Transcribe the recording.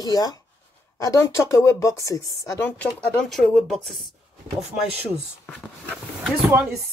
Here, I don't chuck away boxes. I don't throw away boxes of my shoes. This one is